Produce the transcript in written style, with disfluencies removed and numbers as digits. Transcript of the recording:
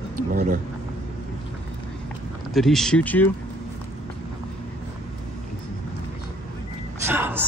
Murder. Did he shoot you?